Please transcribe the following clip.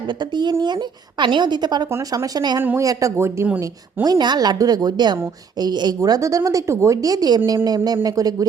এটা দিয়ে নিয়ে নে, পানিও দিতে পারো, কোনো সমস্যা নেই। এখন মুই একটা গই দিমুনি, মুই না লাড্ডুরে গই দিয়ে আমু। এই এই গুঁড়া দুধের মধ্যে একটু গই দিয়ে দিয়ে এমনি এমনি এমনি এমনি করে ঘুরে।